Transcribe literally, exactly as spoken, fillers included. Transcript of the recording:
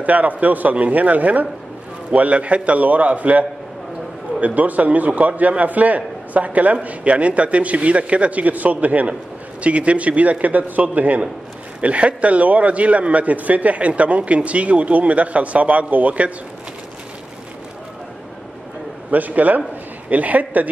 تعرف توصل من هنا لهنا ولا الحتة اللي ورا قافلاه؟ ال dorsal mesocardium قافلاه، صح الكلام؟ يعني انت تمشي بايدك كده تيجي تصد هنا، تيجي تمشي بايدك كده تصد هنا. الحتة اللي ورا دي لما تتفتح انت ممكن تيجي وتقوم مدخل صبعك جوه كده. ماشي الكلام؟ الحتة دي.